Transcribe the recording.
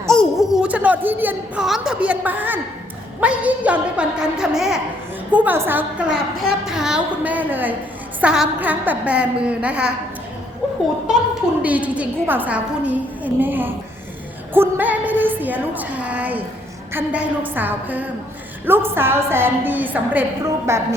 โอ้โหโฉนดที่ดินพร้อมทะเบียนบ้าน ไม่ยิ่งหย่อนไปกว่ากันค่ะแม่ คู่บ่าวสาวกราบแทบเท้าคุณแม่เลย3 ครั้งแบบแบมือนะคะ โอ้โหต้นทุนดีจริงๆ คู่บ่าวสาวคู่นี้เห็นไหมคะ คุณแม่ไม่ได้เสียลูกชาย ท่านได้ลูกสาวเพิ่ม ลูกสาวแสนดีสำเร็จรูปแบบนี้